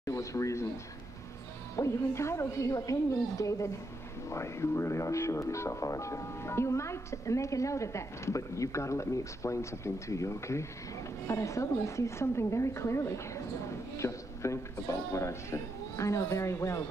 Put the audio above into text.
Reasons. Well, you're entitled to your opinions, David. Why, you really are sure of yourself, aren't you? You might make a note of that. But you've got to let me explain something to you, okay? But I suddenly see something very clearly. Just think about what I said. I know very well.